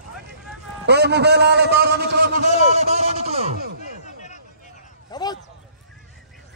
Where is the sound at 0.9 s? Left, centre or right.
Right.